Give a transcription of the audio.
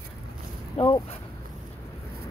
Nope.